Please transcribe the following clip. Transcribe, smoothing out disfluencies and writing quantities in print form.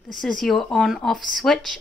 This is your on-off switch.